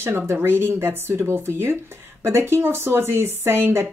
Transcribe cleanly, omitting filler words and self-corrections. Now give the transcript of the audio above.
Of the reading that's suitable for you. But the King of Swords is saying that